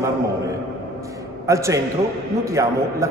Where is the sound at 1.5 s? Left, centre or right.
Centre.